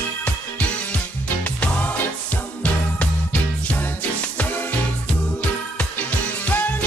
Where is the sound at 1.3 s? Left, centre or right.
Left.